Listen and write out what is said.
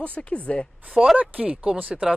Você quiser. Fora que, como se trata